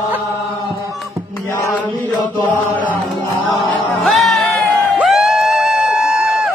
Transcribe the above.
ညာပြီးတော့သွားတာလား။